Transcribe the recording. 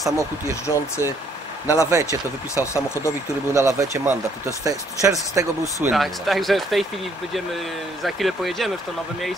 Samochód jeżdżący na lawecie, to wypisał samochodowi, który był na lawecie, mandat. I to Czersk z tego był słynny. Tak, także w tej chwili będziemy, za chwilę pojedziemy w to nowe miejsce.